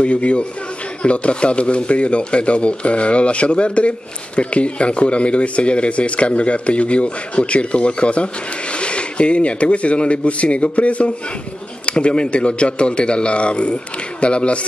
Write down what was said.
Yu-Gi-Oh! L'ho trattato per un periodo e dopo l'ho lasciato perdere, per chi ancora mi dovesse chiedere se scambio carte Yu-Gi-Oh! O cerco qualcosa. E niente, queste sono le bustine che ho preso. Ovviamente l'ho già tolte dalla plastica.